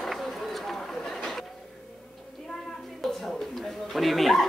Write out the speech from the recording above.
What do you mean?